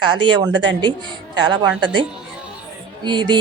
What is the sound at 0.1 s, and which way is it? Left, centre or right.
Speech, centre.